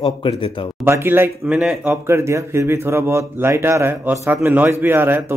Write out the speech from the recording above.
Of कर देता हूँ। बाकी लाइट मैंने ऑफ कर दिया, फिर भी थोड़ा बहुत लाइट आ रहा है और साथ में नॉइज भी आ रहा है। तो